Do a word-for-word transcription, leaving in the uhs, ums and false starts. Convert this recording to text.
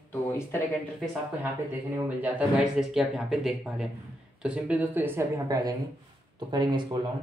तो इस तरह का इंटरफेस आपको यहाँ पे देखने को मिल जाता है गाइस, जैसे कि आप यहाँ पे देख पा रहे हैं। तो सिंपली दोस्तों जैसे आप यहाँ पे आ जाएंगे तो करेंगे स्क्रॉल डाउन।